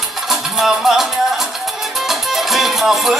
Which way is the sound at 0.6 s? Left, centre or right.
Centre.